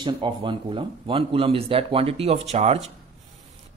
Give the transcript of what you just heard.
Of 1 coulomb. 1 coulomb is that quantity of charge.